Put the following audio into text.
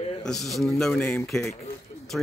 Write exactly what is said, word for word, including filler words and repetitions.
This is a no-name cake.